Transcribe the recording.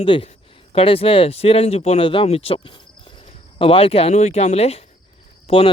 கடைசியில் சீரழிஞ்சு போனது தான் மிச்சம். வாழ்க்கை அனுபவிக்காமலே போனது.